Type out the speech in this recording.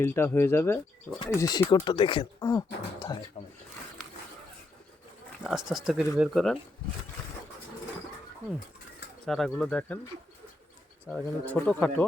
মিলটা হয়ে যাবে। এই যে শিকড়টা দেখেন, থাক। আস্তে আস্তে করে বের করেন। চারাগুলো দেখেন, চারা কিন্তু ছোটোখাটো।